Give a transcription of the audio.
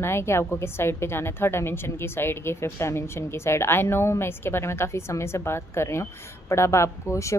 है कि आपको किस साइड पे जाना है, थर्ड डायमेंशन की साइड की, फिफ्थ डायमेंशन की side. I know मैं इसके बारे में काफ़ी समय से बात कर रही हूँ, बट अब आपको।